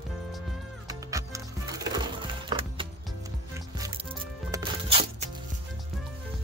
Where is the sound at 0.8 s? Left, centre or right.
Centre.